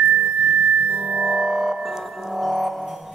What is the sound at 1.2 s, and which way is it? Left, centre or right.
Music, centre.